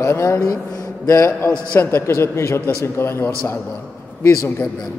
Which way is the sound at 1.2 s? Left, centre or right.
Left.